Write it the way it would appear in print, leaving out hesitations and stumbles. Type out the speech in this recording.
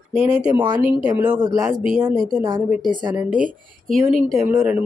నేనైతే మార్నింగ్ టైంలో ఒక గ్లాస్ బియ్యాన్ని అయితే నానబెట్టేశానండి. ఈవినింగ్ టైంలో 2